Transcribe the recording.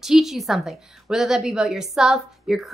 Teach you something, whether that be about yourself, your